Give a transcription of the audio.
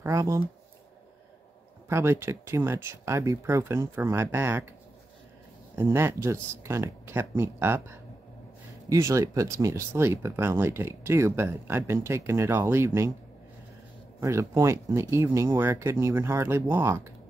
Problem. Probably took too much ibuprofen for my back, and that just kind of kept me up. Usually it puts me to sleep if I only take two, but I'd been taking it all evening. There's a point in the evening where I couldn't even hardly walk.